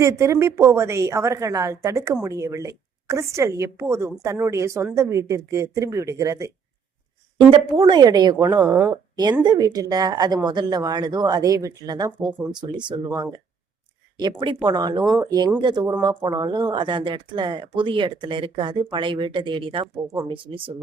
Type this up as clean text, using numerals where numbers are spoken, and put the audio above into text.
இது திரும்பி போவதை அவர்களால் தடுக்க முடியவில்லை. கிறிஸ்டல் எப்போதும் தன்னுடைய சொந்த வீட்டிற்கு திரும்பி விடுகிறது. இந்த பூனையுடைய குணம் எந்த வீட்டில் அது முதல்ல வாழுதோ அதே வீட்டில் தான் போகும்னு சொல்லி சொல்லுவாங்க. எப்படி போனாலும், எங்க தூரமா போனாலும் அது அந்த இடத்துல புதிய இடத்துல இருக்காது, பழைய வீட்டை தேடி தான் போகும் அப்படின்னு சொல்லி சொல்லுவாங்க.